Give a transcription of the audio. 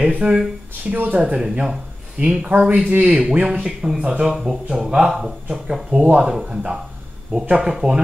예술 치료자들은요, encourage 5형식 동사죠. 목적어가 목적격 보어하도록 한다. 목적격 보어는.